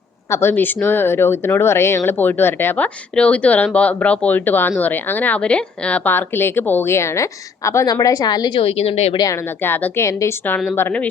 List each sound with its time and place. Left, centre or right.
0.3 s a woman's voice: left
0.5 s a woman's voice: left
2.0 s speech: left
4.4 s speech: left
5.4 s speech: centre
6.1 s speech: left
6.9 s a woman's voice: left
7.9 s a woman's voice: left
9.6 s speech: left
10.0 s a woman's voice: left
10.8 s speech: left